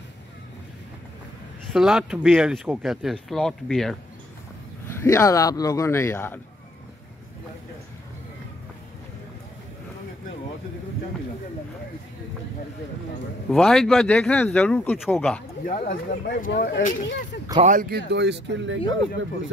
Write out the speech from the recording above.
Sloth bear इसको कहते हैं, स्लॉथ बियर। यार आप लोगों ने यार वाहिद भाई देख रहे हैं, जरूर कुछ होगा। यार असलम भाई वो खाल की दो स्किन लेकर उसमें।